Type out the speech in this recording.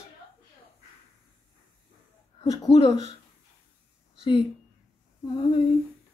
Oscuros. Sí. Ay.